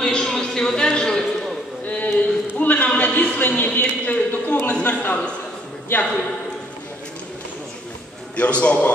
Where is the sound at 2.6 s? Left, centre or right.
Left.